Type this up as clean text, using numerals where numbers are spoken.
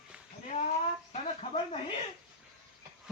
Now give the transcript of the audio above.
અરે આ તને ખબર નહીં?